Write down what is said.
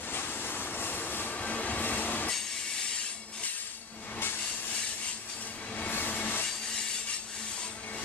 (no speech)